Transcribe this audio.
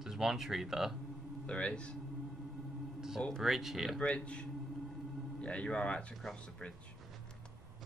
There's one tree though. There is. There's a bridge here. The bridge. Yeah, you're alright to cross the bridge.